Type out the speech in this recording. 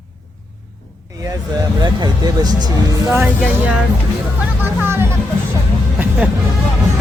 Yes, আমরা খাইতে বসছি। কোনো কথা হবে না তোর সাথে।